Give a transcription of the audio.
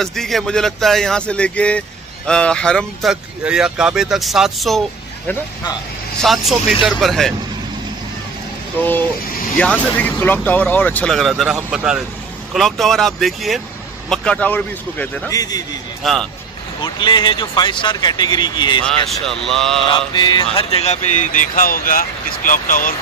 नज़दीक है, मुझे लगता है यहाँ से लेके हरम तक या काबे तक 700 है ना? हाँ, 700 मीटर पर है। तो यहाँ से देखिए क्लॉक टावर और अच्छा लग रहा है, जरा हम बता रहे थे। क्लॉक टावर आप देखिए, मक्का टावर भी इसको कहते हैं ना? जी जी जी जी। हाँ, होटलें है जो 5 स्टार कैटेगरी की है। माशाअल्लाह। आपने हर जगह पे देखा होगा इस क्लॉक टावर।